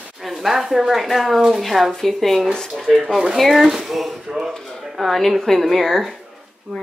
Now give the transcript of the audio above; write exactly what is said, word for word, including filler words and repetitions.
We're in the bathroom right now. We have a few things over here. Uh, I need to clean the mirror.